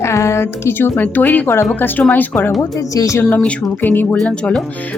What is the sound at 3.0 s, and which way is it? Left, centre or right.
Speech, left.